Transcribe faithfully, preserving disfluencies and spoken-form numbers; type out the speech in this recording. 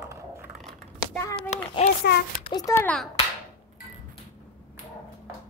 Dame esa pistola.